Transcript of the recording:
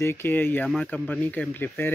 देखिए यामा कंपनी का एम्पलीफायर।